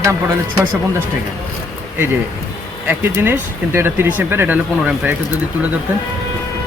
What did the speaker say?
দাম পড়ে হলো 650 টাকা। এই যে একই জিনিস, কিন্তু এটা 30 এম্পিয়ার, এটা হলো 15 এম্পিয়ার। একটু যদি তুলে ধরতেন।